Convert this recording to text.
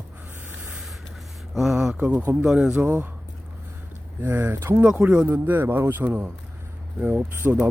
아, 아까 그 검단에서, 예, 청라콜이었는데 15,000원. 예, 없어.